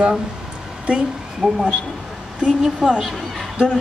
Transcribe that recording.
Ты бумажный, ты неважный.